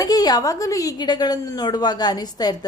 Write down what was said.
ನನಗೆ ಯಾವಾಗಲೂ ಈ ಗಿಡಗಳನ್ನು ನೋಡುವಾಗ ಅನಿಸ್ತಾ ಇರ್ತದೆ.